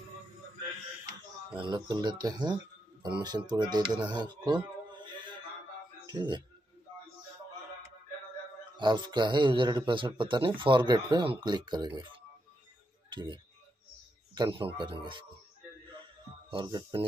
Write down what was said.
Unlock कर लेते हैं, परमिशन पूरा दे देना है उसको, ठीक है। अब क्या है, user ID password पता नहीं, फॉरगेट पे हम क्लिक करेंगे, ठीक है, कंफर्म करेंगे इसको, फॉरगेट पे।